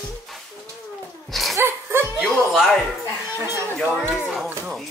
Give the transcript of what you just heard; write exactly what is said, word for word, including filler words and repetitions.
You a liar. Yo, I don't know.